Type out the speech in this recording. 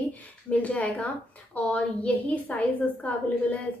मिल जाएगा। और यही साइज़ इसका अवेलेबल है।